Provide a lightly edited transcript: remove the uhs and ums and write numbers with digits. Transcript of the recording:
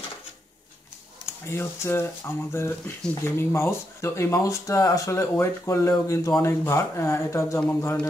এই হচ্ছে আমাদের গেমিং মাউস। তো এই মাউসটা আসলে ওয়েট করলেও কিন্তু অনেক ভার। এটা যেমন ধরেন।